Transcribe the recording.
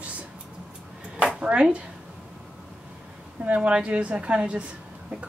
Right? And then what I do is I kind of just